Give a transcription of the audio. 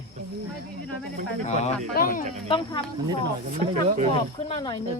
ต้องทำ นิดหน่อยมันไม่เยอะ ขอบขึ้นมาหน่อยนึง